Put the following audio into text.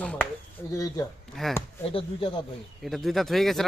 এই যে এইটা। হ্যাঁ। এটা দুইটা দাঁত ভাই। এটা দুই দাঁত হয়ে গেছে।